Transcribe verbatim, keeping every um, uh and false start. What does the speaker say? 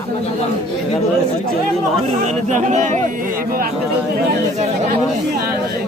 এখানে রয়েছে চিংড়ি মাছ।